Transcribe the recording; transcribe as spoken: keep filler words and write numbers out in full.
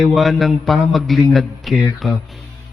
Ng pamaglingad keka.